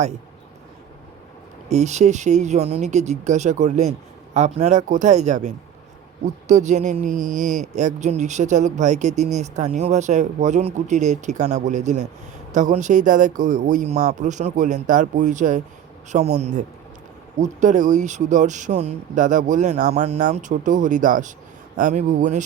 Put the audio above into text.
এসে সেই জননীকে জিজ্ঞাসা করলেন, আপনারা কোথায় যাবেন? উত্তর জেনে নিয়ে একজন রিক্সাচালক ভাইকে তিনি স্থানীয় ভাষায় ভজন কুটিরের ঠিকানা বলে দিলেন। তখন সেই দাদাকে ওই মা প্রশ্ন করলেন তার পরিচয় সম্বন্ধে। উত্তরে ওই সুদর্শন দাদা বললেন, আমার নাম ছোট হরিদাস, আমি ভুবনেশ্বর।